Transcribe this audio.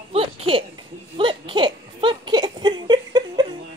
Flip kick, flip kick, flip kick.